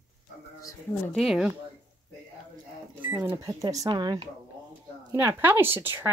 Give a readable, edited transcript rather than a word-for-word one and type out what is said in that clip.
So what I'm going to do, I'm going to put this on. You know, I probably should try.